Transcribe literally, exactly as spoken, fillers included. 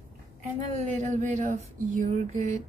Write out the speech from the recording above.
And a little bit of yogurt.